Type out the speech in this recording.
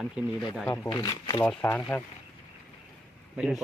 ารเคมีใดๆ ครับผม ทั้งสิ้น ปลอดสารครับ ไม่ใช่